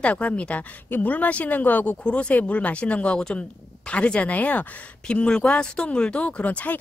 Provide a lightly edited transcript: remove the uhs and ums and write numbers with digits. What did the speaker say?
다고 합니다. 물 마시는 거하고 고로쇠 물 마시는 거하고 좀 다르잖아요. 빗물과 수돗물도 그런 차이가.